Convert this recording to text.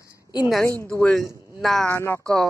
Innen indulnának a